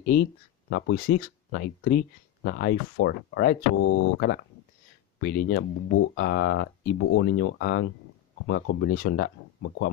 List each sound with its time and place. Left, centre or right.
0.0 s speech: left
0.7 s speech: left